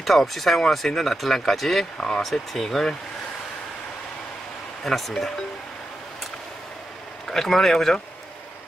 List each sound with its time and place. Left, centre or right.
0.0 s speech: centre
2.0 s speech: centre
2.2 s speech: centre
4.8 s speech: centre
7.2 s speech: centre